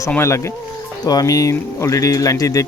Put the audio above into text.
সময় লাগে। তো আমি অলরেডি লাইনটি।